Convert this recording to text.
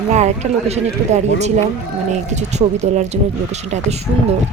আমরা আরেকটা লোকেশনে একটু দাঁড়িয়েছিলাম, মানে কিছু ছবি তোলার জন্য। লোকেশনটা এত সুন্দর।